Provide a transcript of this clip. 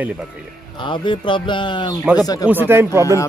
बताइए। अभी प्रॉब्लम मतलब उसी टाइम प्रॉब्लम।